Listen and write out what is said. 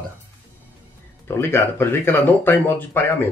Então ligada, pode ver que ela não está em modo de pareamento.